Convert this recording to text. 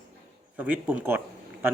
สวิตช์ปุ่มกด ตอน